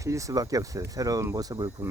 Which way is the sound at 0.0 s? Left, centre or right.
Right.